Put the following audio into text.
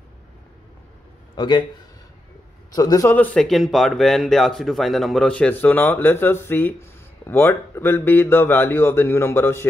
Okay, so this was the second part when they asked you to find the number of shares. So now let's just see what will be the value of the new number of shares.